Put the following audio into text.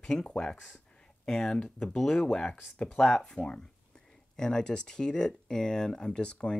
Pink wax and the blue wax, the platform. And I just heat it, and I'm just going